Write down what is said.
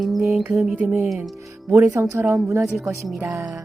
있는 그 믿음은 모래성처럼 무너질 것입니다.